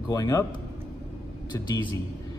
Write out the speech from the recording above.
Going up to DZ.